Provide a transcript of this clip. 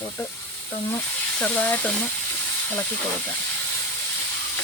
ഒന്ന് ചെറുതായിട്ടൊന്ന് ഇളക്കി കൊടുക്കാം.